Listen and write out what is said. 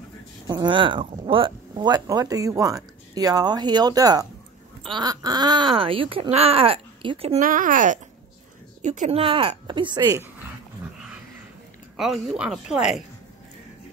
What do you want? Y'all healed up. You cannot. You cannot. You cannot. Let me see. Oh, you want to play.